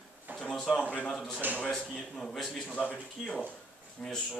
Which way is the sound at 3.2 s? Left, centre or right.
Centre.